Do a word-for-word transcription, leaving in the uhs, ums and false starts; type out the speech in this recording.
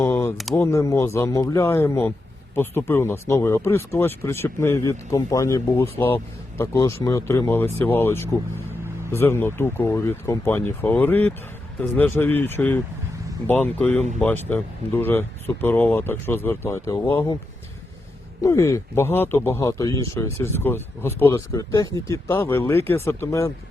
Дзвонимо, замовляємо. Поступив у нас новий оприскувач причіпний від компанії Богуслав. Також ми отримали сівалочку зернотукову від компанії Фаворит з нержавіючою банкою. Бачите, дуже суперова, так що звертайте увагу. Ну і багато-багато іншої сільськогосподарської техніки та великий асортимент.